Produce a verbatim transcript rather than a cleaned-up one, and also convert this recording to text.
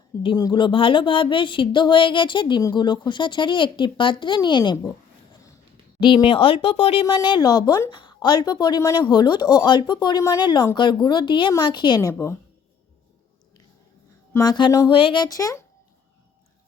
ডিমগুলো ভালোভাবে সিদ্ধ হয়ে গেছে। ডিমগুলো খোসা ছাড়িয়ে একটি পাত্রে নিয়ে নেব। ডিমে অল্প পরিমাণে লবণ, অল্প পরিমাণে হলুদ ও অল্প পরিমাণে লঙ্কার গুঁড়ো দিয়ে মাখিয়ে নেব। মাখানো হয়ে গেছে।